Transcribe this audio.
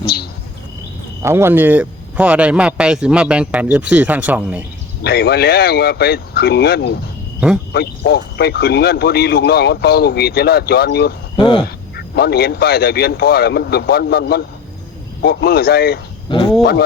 เอางวดนี้พ่อได้มาไปสิมาแบ่งปัน FC ทางช่องนี่ ได้มาแล้วว่าไปขึ้นเงิน ฮะ ไปขึ้นเงิน พอดีลูกน้องมันเป่านกหวีดจราจรอยู่ โอ้ มันเห็นป้ายทะเบียนพ่อแล้วมันแบบมันกวักมือใส่ โอ้ มันว่า